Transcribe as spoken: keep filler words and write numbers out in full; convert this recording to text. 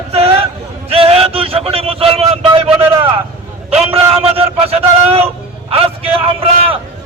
যে হে দুইশো কোটি মুসলমান ভাই বোনেরা, তোমরা আমাদের পাশে দাঁড়াও। আজকে আমরা।